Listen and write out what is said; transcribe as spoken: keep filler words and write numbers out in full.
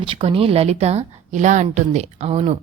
కొని లలిత ఇలా అంటుంది, అవును.